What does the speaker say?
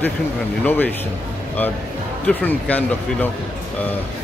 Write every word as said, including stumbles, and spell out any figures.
Different kind of innovation, uh, different kind of, you know, uh,